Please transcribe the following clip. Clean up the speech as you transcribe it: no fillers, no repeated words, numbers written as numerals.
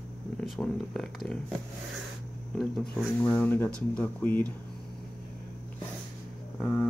And there's one in the back there. I left them floating around. I got some duckweed.